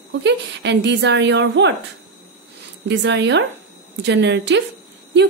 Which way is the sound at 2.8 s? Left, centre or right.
Right.